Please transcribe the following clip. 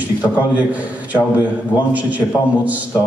Jeśli ktokolwiek chciałby włączyć się, pomóc, to